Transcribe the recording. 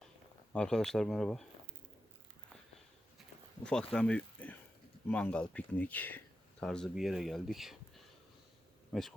Arkadaşlar merhaba. Ufaktan bir mangal, piknik tarzı bir yere geldik. Mesko.